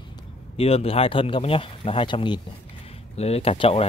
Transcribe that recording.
Đi đơn từ hai thân các bác nhá, là 200.000. Lấy cả chậu này.